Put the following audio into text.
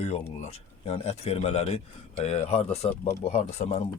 Olurlar. Yəni ət fermələri hardasa mənim bu.